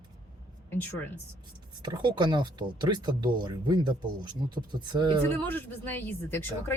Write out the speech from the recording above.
Insurance. Страховка на авто 300 доларів, винь да полож. Ну, тобто це. І ти не можеш без неї їздити. Якщо в